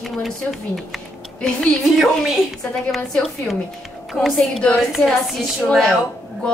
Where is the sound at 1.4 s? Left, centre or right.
Centre.